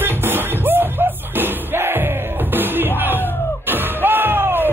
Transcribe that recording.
Yeah!